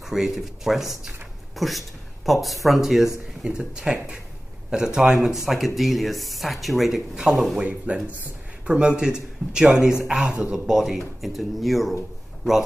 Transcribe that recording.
Creative quest pushed pop's frontiers into tech at a time when psychedelia saturated color wavelengths promoted journeys out of the body into neural rather